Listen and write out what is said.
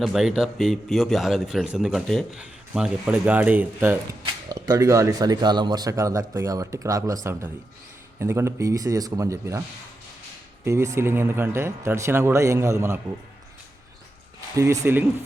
బయట పిఓపి ఆగదు ఫ్రెండ్స్. ఎందుకంటే మనకి ఎప్పటి గాడి తడిగాలి, చలికాలం వర్షాకాలం తాకుతుంది కాబట్టి క్రాకులు వస్తూ ఉంటుంది. ఎందుకంటే పీవీసీ చేసుకోమని చెప్పిన. పీవీసీ సీలింగ్ ఎందుకంటే తడిచినా కూడా ఏం కాదు మనకు. PVC ceiling.